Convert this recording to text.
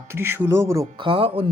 মাতৃসুলভ রক্ষা ও।